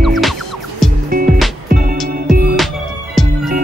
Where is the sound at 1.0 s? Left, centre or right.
Right.